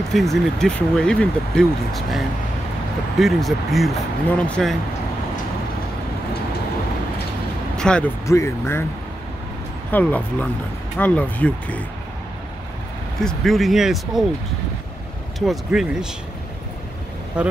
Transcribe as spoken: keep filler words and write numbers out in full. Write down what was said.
Things in a different way. Even the buildings, man. The buildings are beautiful. You know what I'm saying? Pride of Britain, man. I love London. I love U K. This building here is old. Towards Greenwich. I don't